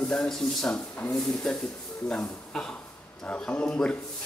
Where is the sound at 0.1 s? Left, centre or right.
Centre.